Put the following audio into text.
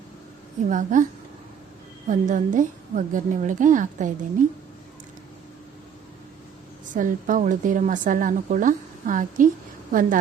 ಇವಾಗ ಒಂದೊಂದೇ ಒಗ್ಗರಣೆ ಒಳಗೆ ಹಾಕ್ತಾಯಿದ್ದೀನಿ. ಸ್ವಲ್ಪ ಉಳಿದಿರೋ ಮಸಾಲಾನು ಕೂಡ ಹಾಕಿ ಒಂದು.